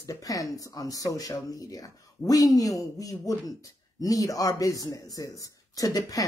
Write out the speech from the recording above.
Depends on social media. We knew we wouldn't need our businesses to depend.